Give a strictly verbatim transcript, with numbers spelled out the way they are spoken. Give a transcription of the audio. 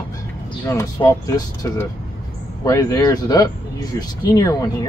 You're gonna swap this to the way that airs it up. Use your skinnier one here.